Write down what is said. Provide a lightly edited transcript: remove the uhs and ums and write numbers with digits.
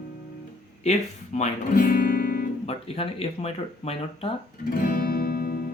F minor, but এখানে F মাইনরটা।